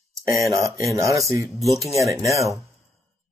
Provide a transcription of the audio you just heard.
And honestly, looking at it now,